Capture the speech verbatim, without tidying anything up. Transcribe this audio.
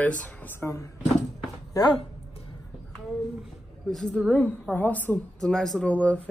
So, yeah. Um, this is the room, our hostel. It's a nice little uh,